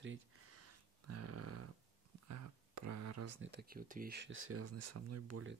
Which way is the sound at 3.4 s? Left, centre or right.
Right.